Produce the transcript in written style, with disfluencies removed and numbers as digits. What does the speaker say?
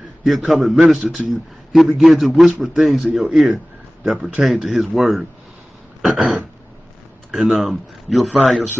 He'll come and minister to you. He'll begin to whisper things in your ear that pertain to his word. And you'll find yourself.